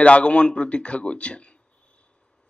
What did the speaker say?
আগমন প্রতীক্ষা করছেন।